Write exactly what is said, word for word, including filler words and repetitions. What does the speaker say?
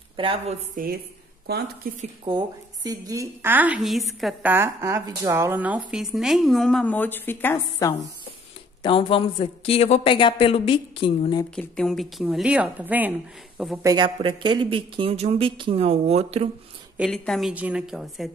Pra vocês quanto que ficou. Segui a risca, tá? A videoaula, não fiz nenhuma modificação. Então, vamos aqui, eu vou pegar pelo biquinho, né? Porque ele tem um biquinho ali, ó, tá vendo? Eu vou pegar por aquele biquinho, de um biquinho ao outro. Ele tá medindo aqui, ó,